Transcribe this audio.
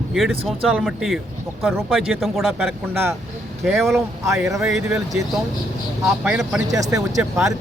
7 సంవత్సరాల మట్టి ఒక్క రూపాయి జీతం కూడా పెరగకుండా కేవలం ఆ 25,000 జీతం, ఆ పైన పనిచేస్తే వచ్చే.